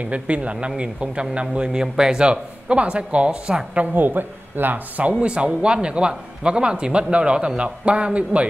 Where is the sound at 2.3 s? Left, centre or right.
Right.